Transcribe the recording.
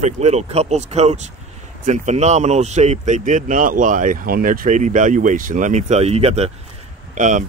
Little couples coach. It's in phenomenal shape. They did not lie on their trade evaluation. Let me tell you, you got the